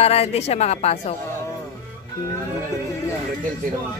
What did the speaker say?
Para hindi siya makapasok.